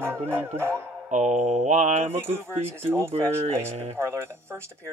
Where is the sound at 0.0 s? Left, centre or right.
Right.